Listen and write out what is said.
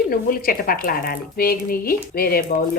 నువ్వులు చిటపట్లాడాలి. వేగినవి వేరే బౌల్లో.